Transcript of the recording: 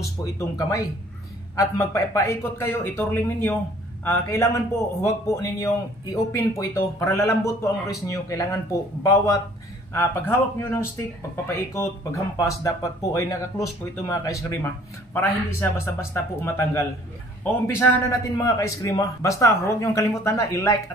Po itong kamay. At magpapaikot kayo, iturling ninyo. Kailangan po, huwag po ninyong i-open po ito para lalambot po ang wrist niyo. Kailangan po bawat paghawak niyo ng stick, pagpapaikot, paghampas, dapat po ay naka-close po ito mga ka-eskrima para hindi siya basta-basta po matanggal. O umpisahan na natin mga ka-eskrima. Basta huwag niyong kalimutan na i-like.